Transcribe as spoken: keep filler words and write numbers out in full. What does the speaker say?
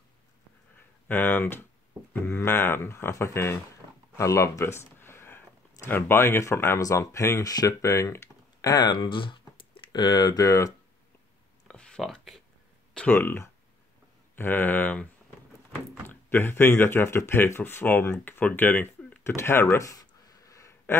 And man, I fucking, I love this. And buying it from Amazon, paying shipping, and uh, the fuck tull, um, the thing that you have to pay for from for getting the tariff.